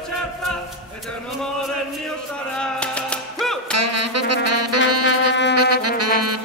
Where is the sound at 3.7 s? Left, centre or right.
Right.